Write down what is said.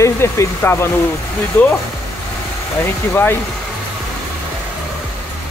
Esse defeito estava no distribuidor, a gente vai.